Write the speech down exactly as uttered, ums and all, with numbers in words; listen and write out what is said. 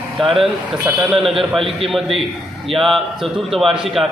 कारण सटाणा नगरपालिकेमध्ये या चतुर्थ वार्षिक.